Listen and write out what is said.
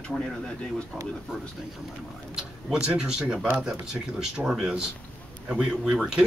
Tornado that day was probably the furthest thing from my mind. What's interesting about that particular storm is, and we were kidding.